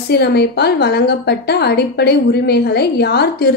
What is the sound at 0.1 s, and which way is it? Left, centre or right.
A woman's voice, left.